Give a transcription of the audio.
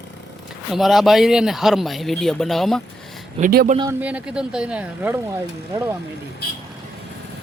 અમારા આ બાઈ એને હરમાય વિડીયો બનાવવામાં. વિડીયો બનાવવાનું મેં એને કીધું ને તો એને રડવું આવી ગયું, રડવા માંડી.